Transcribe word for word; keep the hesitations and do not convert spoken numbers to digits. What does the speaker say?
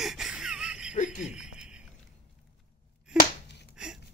Ricky.